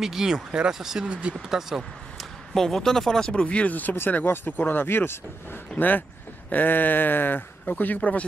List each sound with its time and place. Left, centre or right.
0.0 s speech: centre
1.3 s speech: centre
2.5 s speech: centre; by 8.3 s left